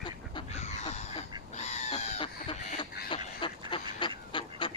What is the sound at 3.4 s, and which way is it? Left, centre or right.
Duck, left.